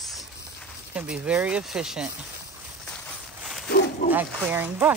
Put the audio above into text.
Can be very efficient at clearing brush.